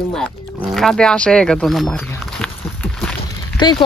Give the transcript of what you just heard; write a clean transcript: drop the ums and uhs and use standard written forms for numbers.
Cadê a jega, dona Maria? Tem.